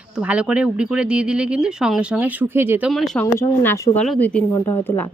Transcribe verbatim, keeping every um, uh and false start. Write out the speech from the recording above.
তো ভালো করে উবড়ি করে দিয়ে দিলে কিন্তু সঙ্গে সঙ্গে শুকিয়ে যেত, মানে সঙ্গে সঙ্গে না শুকালেও দুই তিন ঘন্টা হয়তো লাগতো।